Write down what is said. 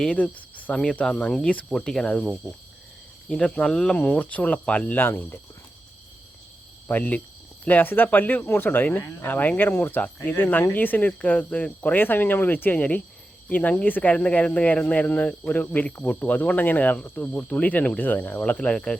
ഏത് സമയത്തും ആ നങ്കീസ് പൊട്ടിക്കാൻ അത് നോക്കൂ. ഇതിന്റെ നല്ല മൂർച്ചയുള്ള പല്ലാണ് ഇതിന്റെ പല്ല് അല്ലേ അസിത? പല്ല് മൂർച്ചുണ്ടോ ഇതിന്? ഭയങ്കര മൂർച്ച. ഇത് നങ്കീസിന് കുറേ സമയം നമ്മൾ വെച്ച് കഴിഞ്ഞാൽ ഈ നങ്കീസ് കരന്ന് കരന്ന് കരന്ന് കരന്ന് ഒരു വലിക്ക് പൊട്ടും. അതുകൊണ്ടാണ് ഞാൻ തുള്ളിയിട്ട് തന്നെ പിടിച്ചത് അതിനെ വെള്ളത്തിലൊക്കെ.